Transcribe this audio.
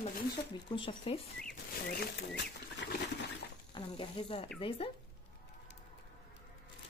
لما بينشف بيكون شفاف. اوريكم أنا مجهزة إزازة.